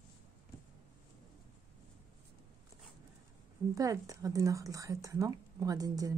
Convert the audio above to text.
من بعد غادي ناخذ الخيط هنا وغادي ندير.